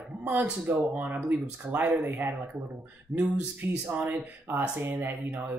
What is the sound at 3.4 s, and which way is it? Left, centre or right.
Speech, right.